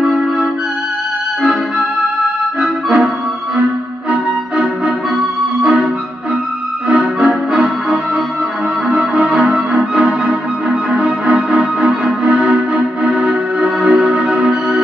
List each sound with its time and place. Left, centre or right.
0.0 s music: right
4.1 s music: right
6.9 s music: right